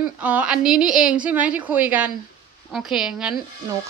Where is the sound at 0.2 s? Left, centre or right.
Centre.